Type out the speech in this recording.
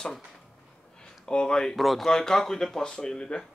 Ovaj, Brod. Kako ide posao ili ide?